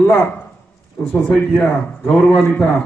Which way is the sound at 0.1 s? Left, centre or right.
Left.